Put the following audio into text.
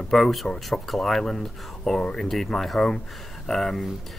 A boat or a tropical island or indeed my home.